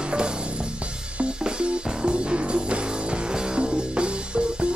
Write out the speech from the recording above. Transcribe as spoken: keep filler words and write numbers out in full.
(no speech)